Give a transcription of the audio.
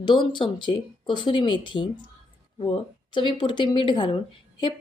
2 चमचे कसुरी मेथी व चवीपुरते मीठ घालून हे.